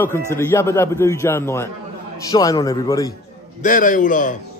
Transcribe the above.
Welcome to the Yabba Dabba Doo Jam Night. Shine on, everybody. There they all are.